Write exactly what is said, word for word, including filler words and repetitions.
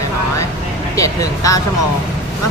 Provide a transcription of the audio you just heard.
อย่างน้อย เจ็ดถึงเก้า ชั่วโมงเมื่อ